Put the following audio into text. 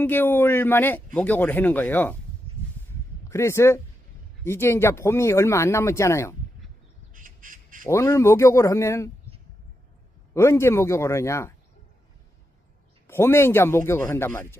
3개월 만에 목욕을 하는 거예요. 그래서 이제 봄이 얼마 안 남았잖아요. 오늘 목욕을 하면 언제 목욕을 하냐? 봄에 이제 목욕을 한단 말이죠.